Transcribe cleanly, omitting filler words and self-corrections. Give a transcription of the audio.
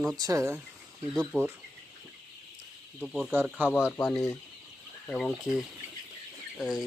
হচ্ছে দুপুরকার খাবার পানি এবং কি এই।